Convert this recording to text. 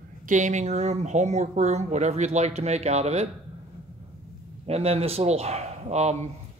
Gaming room, homework room, whatever you'd like to make out of it. And then this little